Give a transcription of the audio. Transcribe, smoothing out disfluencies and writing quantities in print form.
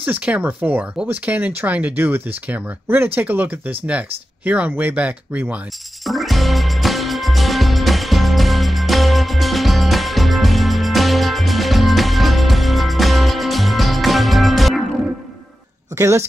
This is camera 4. What was Canon trying to do with this camera? We're going to take a look at this next, here on Wayback Rewind. Okay, let's